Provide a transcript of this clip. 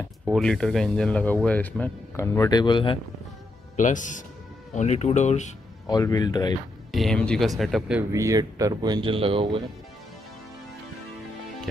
4 litre का engine लगा हुआ है इसमें, कन्वर्टेबल है, plus only 2 doors, all wheel drive। AMG का सेटअप है, V8 turbo engine लगा हुआ है।